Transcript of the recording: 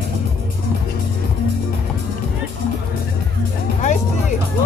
Nice.